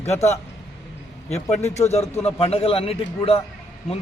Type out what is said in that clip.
గత ఎప్పటి నుంచో జరుగుతున్న పండుగలన్నిటికి కూడా ముందు.